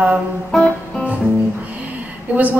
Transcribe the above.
It was